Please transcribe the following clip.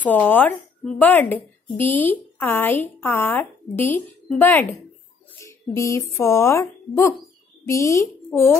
For bird, B-I-R-D, bird. B for book, B-O.